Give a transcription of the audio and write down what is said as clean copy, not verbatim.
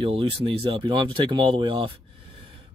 You'll loosen these up. You don't have to take them all the way off.